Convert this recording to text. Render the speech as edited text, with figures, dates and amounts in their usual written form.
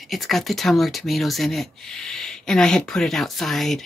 It's got the tumbler tomatoes in it, and I had put it outside.